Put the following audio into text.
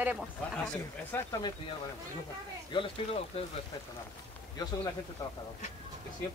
Veremos. Exactamente, ya lo veremos. Yo les pido a ustedes respeto, nada más. Yo soy un agente trabajador que siempre.